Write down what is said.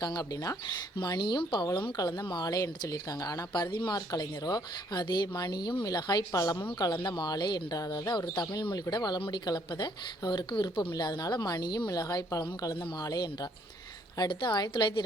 அப்படின்னா மணியும் பவளமும் கலந்த மாலை என்று சொல்லியிருக்காங்க. ஆனால் பரிதிமாற் கலைஞரோ அது மணியும் மிளகாய் பழமும் கலந்த மாலை என்றார். அதாவது அவர் தமிழ் மொழி கூட வளமொழி கலப்பதை அவருக்கு விருப்பம் இல்லை. அதனால் மணியும் மிளகாய் பழமும் கலந்த மாலை என்றார். அடுத்து 1900.